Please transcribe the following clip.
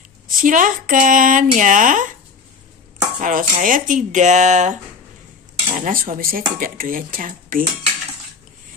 Silahkan ya. Kalau saya tidak, karena suami saya tidak doyan cabai.